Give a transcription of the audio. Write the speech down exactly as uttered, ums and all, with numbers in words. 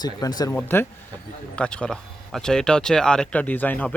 সিকোয়েন্সের মধ্যে কাজ করা। আচ্ছা, এটা হচ্ছে আরেকটা ডিজাইন হবে।